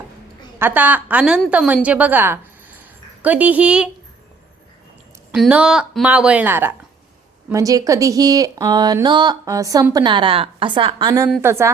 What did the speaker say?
आता अनंत म्हणजे बघा, कधीही न मावळणारा, म्हणजे कधीही न संपणारा असा अनंतचा.